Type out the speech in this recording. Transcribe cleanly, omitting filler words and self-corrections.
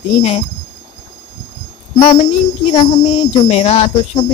हैं। मोमिनीन की राह में जुमेरात और शब।